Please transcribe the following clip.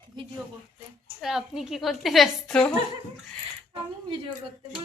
Video করতে। আপনি কি করতে ব্যস্ত? আমি ভিডিও করতে।